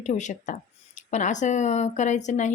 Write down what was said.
ठेवू शकता. पण असं करायचं नाही.